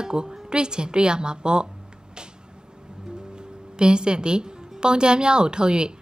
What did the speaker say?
ကိုတွေ့ချင်တွေ့ရမှာပေါ့။ဘင်းစင်သည် ပုံကြမ်းများကိုထုတ်၍